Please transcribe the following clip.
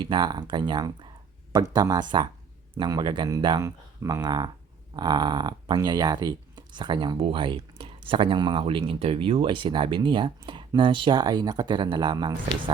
Na ang kanyang pagtamasa ng magagandang mga pangyayari sa kanyang buhay. Sa kanyang mga huling interview ay sinabi niya na siya ay nakatira na lamang sa isang